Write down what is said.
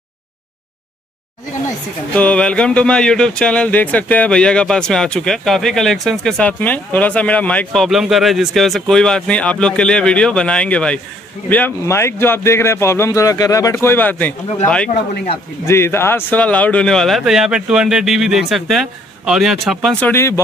करना, इससे करना। तो welcome to my YouTube channel. देख सकते हैं भैया का पास में आ चुका है काफ़ी कलेक्शंस के साथ में। थोड़ा सा मेरा माइक प्रॉब्लम कर रहा है, जिसकी वजह से कोई बात नहीं, आप लोग के लिए वीडियो बनाएंगे भाई। भैया माइक जो आप देख रहे हैं प्रॉब्लम थोड़ा कर रहा है, बट कोई बात नहीं। हम लोग लाउड भाई थोड़ा बोलेंगे आपके लिए। जी, तो आज थोड़ा लाउड होने वाला है। तो यहाँ पे 200D भी देख सकते हैं और यहाँ 5600D।